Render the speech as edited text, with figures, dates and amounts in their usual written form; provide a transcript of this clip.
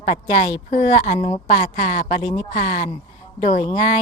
ปัจจัยเพื่ออนุปาทาปรินิพพานโดยง่าย